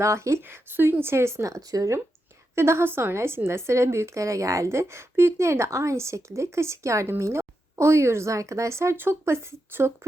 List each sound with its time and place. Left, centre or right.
0.0 s a woman's voice: right
2.6 s a woman's voice: right